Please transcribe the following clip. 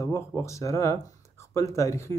وخت وخت سره خپل تاریخي.